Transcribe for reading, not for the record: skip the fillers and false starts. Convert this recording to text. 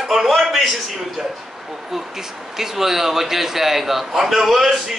On what basis he will judge? वो किस किस वजह से आएगा? On the words he